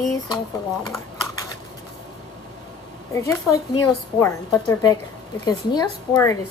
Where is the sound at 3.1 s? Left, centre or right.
Centre.